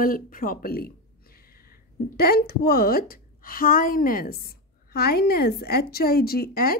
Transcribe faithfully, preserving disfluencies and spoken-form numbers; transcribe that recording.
Properly. Tenth word, highness. Highness, H I G H.